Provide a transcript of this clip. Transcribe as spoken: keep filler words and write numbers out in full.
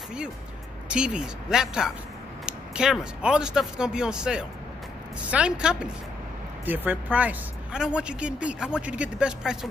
For you. T Vs, laptops, cameras, all this stuff is gonna be on sale. Same company, different price. I don't want you getting beat. I want you to get the best price on